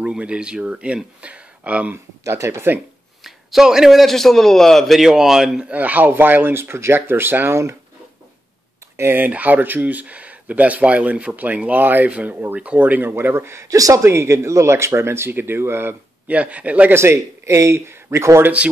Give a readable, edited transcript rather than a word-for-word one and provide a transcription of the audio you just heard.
Room it is you're in, that type of thing. So anyway, that's just a little video on how violins project their sound and how to choose the best violin for playing live or recording or whatever. Just something you can, little experiments you could do. Yeah, like I say, record it, see